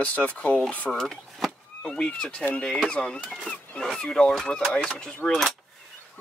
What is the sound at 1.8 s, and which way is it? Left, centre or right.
Speech, centre.